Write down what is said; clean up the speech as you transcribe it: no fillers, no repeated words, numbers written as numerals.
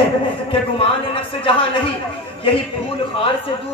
कि गुमान नफ्स जहां नहीं, यही फूल खार से दूर।